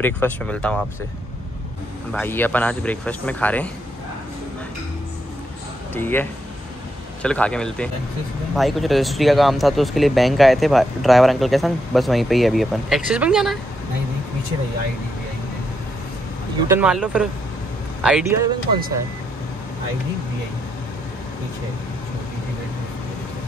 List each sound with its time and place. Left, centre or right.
0.0 s speech: centre
2.1 s speech: centre
5.9 s speech: centre
16.6 s speech: centre